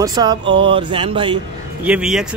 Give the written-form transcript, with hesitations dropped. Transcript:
साहब और जैन भाई ये VX।